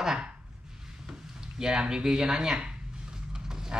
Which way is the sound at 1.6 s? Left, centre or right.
Centre.